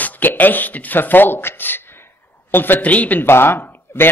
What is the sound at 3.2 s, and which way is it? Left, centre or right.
Speech, left.